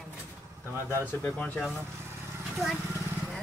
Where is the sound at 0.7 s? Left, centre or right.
Left.